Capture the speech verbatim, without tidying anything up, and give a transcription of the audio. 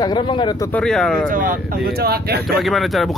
Instagram mah nggak ada tutorial. Di, Coba, coba. Nah, coba gimana cara buka?